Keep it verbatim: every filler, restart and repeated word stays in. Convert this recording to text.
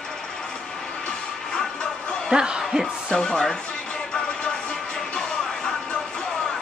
That hits so hard.